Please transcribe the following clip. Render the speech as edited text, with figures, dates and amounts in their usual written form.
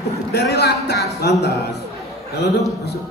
Dari Lantas. Lantas. Kalau dong masuk.